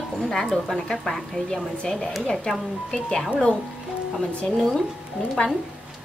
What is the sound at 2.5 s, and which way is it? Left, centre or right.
Speech, left.